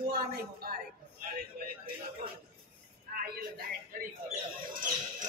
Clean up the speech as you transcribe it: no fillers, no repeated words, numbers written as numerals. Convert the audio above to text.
નહીં.